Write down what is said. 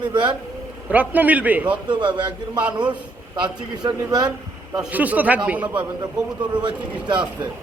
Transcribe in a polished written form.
নিবেন, রত্ন মিলবে। রক্ত পাবে। একজন মানুষ তার চিকিৎসা নিবেন, তার সুস্থ থাকবে। কামনা পাবেন। তো কবুতরের ভাই চিকিৎসা আসছে।